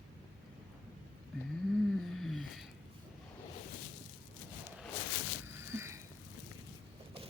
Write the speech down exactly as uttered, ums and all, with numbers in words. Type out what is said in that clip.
Mm.